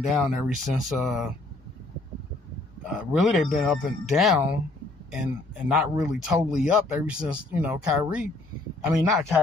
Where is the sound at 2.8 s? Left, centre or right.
Centre.